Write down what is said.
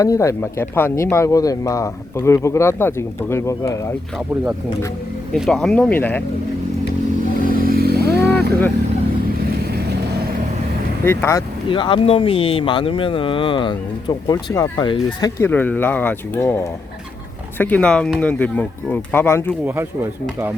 아니다 임마. 개판 니 말고도 임마 버글버글하다 지금. 버글버글. 아이 까불이 같은 게. 또 암놈이네. 아, 그거 이 암놈이 많으면은 좀 골치가 아파요. 이 새끼를 낳아가지고 새끼 낳았는데 뭐 밥 안 주고 할 수가 있습니까?